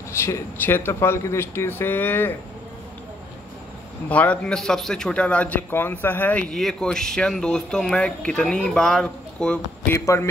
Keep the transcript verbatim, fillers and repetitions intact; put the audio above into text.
क्षेत्रफल की दृष्टि से भारत में सबसे छोटा राज्य कौन सा है? ये क्वेश्चन दोस्तों मैं कितनी बार को पेपर में।